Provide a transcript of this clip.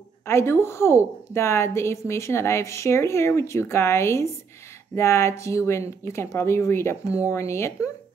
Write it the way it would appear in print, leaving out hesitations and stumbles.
I do hope that the information that I have shared here with you guys, that you can probably read up more on it.